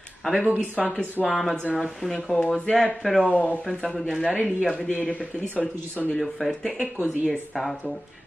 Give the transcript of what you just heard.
Avevo visto anche su Amazon alcune cose, però ho pensato di andare lì a vedere perché di solito ci sono delle offerte e così è stato.